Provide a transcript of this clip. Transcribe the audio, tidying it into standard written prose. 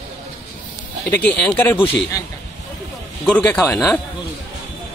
এটা কি অ্যাঙ্কারের ভুসি? গরুকে খাওয়ায় না?